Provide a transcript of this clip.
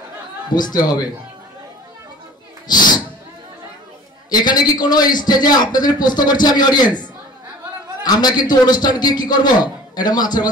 বুঝতে হবে। এখানে কি কোনো স্টেজে আপনাদের প্রশ্ন করছি আমি অডিয়েন্স, আমরা কিন্তু অনুষ্ঠানকে কি করব, এটা মাছের।